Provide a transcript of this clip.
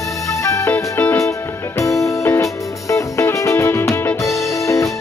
(no speech)